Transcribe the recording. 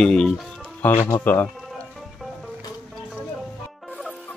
এই ফাঁকা ফাঁকা।